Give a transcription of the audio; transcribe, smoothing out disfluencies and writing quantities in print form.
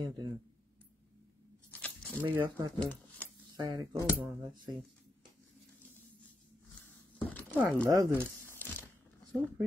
And maybe that's not the side it goes on. Let's see. Oh, I love this. So pretty.